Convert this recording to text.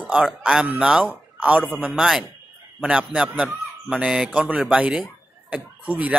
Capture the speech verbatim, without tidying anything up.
Are I am now out of my mind, মানে আপনি আপনার মানে কন্ট্রোলের বাইরে, এক খুবই।